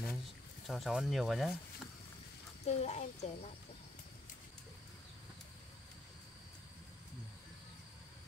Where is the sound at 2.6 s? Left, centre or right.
Left.